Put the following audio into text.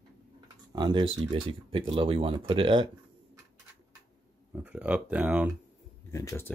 on there, so you basically pick the level you want to put it at. I'm gonna put it up, down. You can adjust the